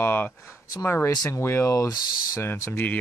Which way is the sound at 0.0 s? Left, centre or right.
Left.